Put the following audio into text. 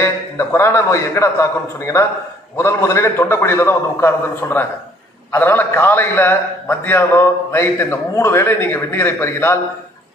இந்த கொரோனா நோய் எங்கடா தாக்கும்னு சொன்னீங்கன்னா முதலிலே தொண்டைக்குழியில தான் வந்து உட்காருதுன்னு சொல்றாங்க. அதனால காலையில, மத்தியானம், நைட்டு இந்த 3 வேளை நீங்க வெந்நீரை பருகினால்.